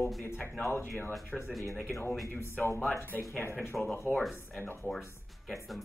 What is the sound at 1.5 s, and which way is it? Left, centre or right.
Speech, centre.